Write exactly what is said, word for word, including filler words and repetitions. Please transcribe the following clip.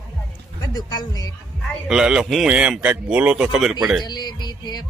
બધું કાલનું એક. એટલે એટલે હું એમ કઈક બોલો તો ખબર પડે. જલેબી.